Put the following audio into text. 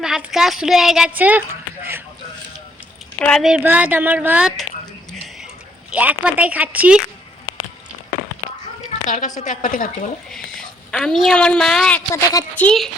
ভাত খাওয়া শুরু হয়ে গেছে। রাবের ভাত, আমার ভাত এক পাতায় খাচ্ছি। কার কার সাথে এক পাতে খাচ্ছি বলো? আমি, আমার মা এক পাতা খাচ্ছি।